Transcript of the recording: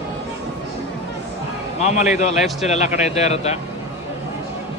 ಮಾಮೂಲಿ ಇದು life style ಎಲ್ಲ ಕಡೆ ಇದ್ದೇ ಇರುತ್ತೆ.